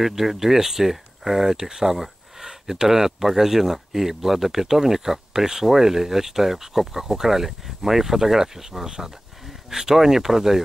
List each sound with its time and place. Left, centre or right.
0.0 s speech: centre